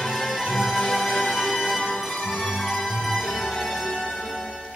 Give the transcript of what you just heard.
(no speech)